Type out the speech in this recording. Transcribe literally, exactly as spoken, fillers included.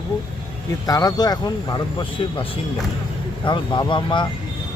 যে তারা তো এখন ভারতবর্ষের বাসিন্দা, তার বাবা মা।